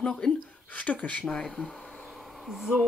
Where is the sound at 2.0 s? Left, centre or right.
Centre.